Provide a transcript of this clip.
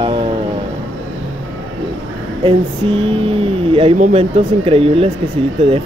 En sí hay momentos increíbles que sí te dejan.